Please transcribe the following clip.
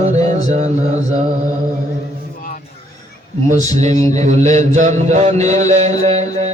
জানাজা। মুসলিম কুলে জন্ম নিলে।